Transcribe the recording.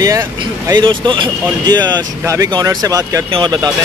आइए दोस्तों और जी ढाबे के ऑनर से बात करते हैं और बताते हैं।